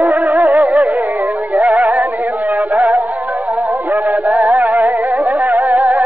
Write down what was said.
جاني. يا.